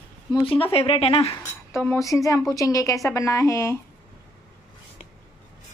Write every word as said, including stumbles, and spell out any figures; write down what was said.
मोहसिन का फेवरेट है ना, तो मोहसिन से हम पूछेंगे कैसा बना है।